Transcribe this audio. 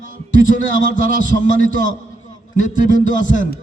পিছনে আমার যারা সম্মানিত নেতৃবৃন্দ আছেন।